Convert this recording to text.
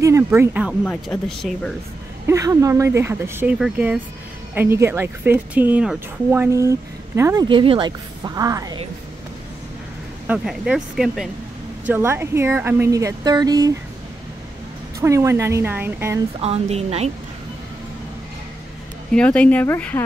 Didn't bring out much of the shavers. You know how normally they have the shaver gifts and you get like 15 or 20? Now they give you like 5. Okay, they're skimping. Gillette here, I mean, you get 30, $21.99, ends on the 9th. You know, they never have.